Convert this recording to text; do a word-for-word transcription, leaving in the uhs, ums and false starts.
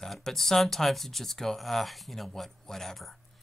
That. But sometimes you just go, ah, you know what, whatever.